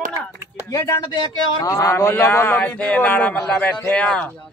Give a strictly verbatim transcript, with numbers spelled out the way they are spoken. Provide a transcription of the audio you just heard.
ये दंड दे के और हाँ, बोलो बोलो। इत्थे नाला मल्ला बैठे आ।